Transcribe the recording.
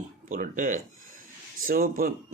பொருட்டு சிவப்பு.